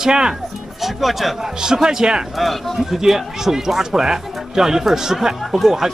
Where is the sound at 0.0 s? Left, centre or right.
Centre.